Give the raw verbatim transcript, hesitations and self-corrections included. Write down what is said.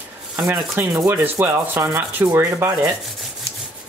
I'm gonna clean the wood as well, so I'm not too worried about it.